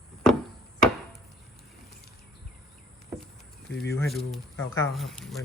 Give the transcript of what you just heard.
รีวิวให้ดูคร่าวๆครับ